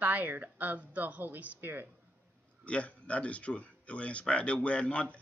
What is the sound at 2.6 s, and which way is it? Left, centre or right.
Speech, left.